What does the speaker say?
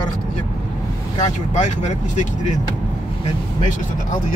Je kaartje wordt bijgewerkt, die steek je erin. En meestal is dat een aantal